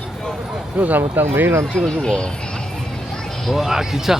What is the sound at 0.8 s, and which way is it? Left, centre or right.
Speech, right.